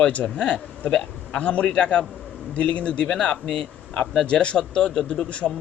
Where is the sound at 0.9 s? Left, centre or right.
Centre.